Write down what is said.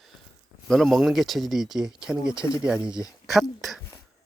너는 먹는 게 체질이지 캐는 게 체질이 아니지. 카트.